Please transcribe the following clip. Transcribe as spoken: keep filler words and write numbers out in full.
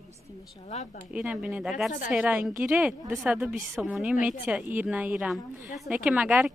Ина бинед, агар серанг гиред, дусаду бист сомонӣ метия. Ирна ирам лекин агар.